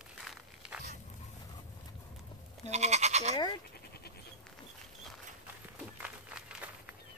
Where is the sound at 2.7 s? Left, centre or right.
Right.